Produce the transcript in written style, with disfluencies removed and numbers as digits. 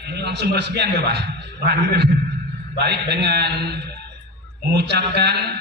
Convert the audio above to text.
Ini langsung resmian ke Pak? Baik, dengan mengucapkan.